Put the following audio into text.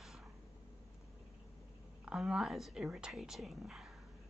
And that is irritating.